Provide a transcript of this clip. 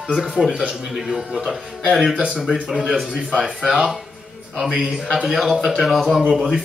De ezek a fordítások mindig jók voltak. Erre jut eszembe, itt van ugye ez az If I Fell, ami hát ugye alapvetően az angolban az If